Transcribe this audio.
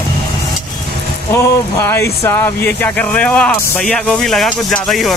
ओ भाई साहब, ये क्या कर रहे हो आप? भैया को भी लगा कुछ ज्यादा ही हो।